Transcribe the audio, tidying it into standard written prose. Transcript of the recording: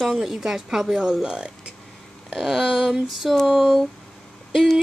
Song that you guys probably all like. So in